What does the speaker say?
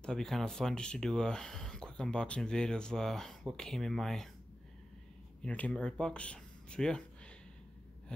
That'd be kind of fun just to do a quick unboxing vid of what came in my Entertainment Earth box. So yeah.